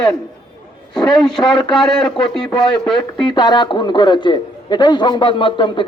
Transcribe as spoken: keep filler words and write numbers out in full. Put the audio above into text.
সেই সরকারের কতিপয় ব্যক্তি তারা খুন করেছে, এটাই সংবাদ মাধ্যম থেকে।